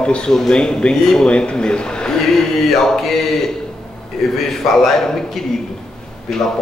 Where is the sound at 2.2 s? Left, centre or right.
Centre.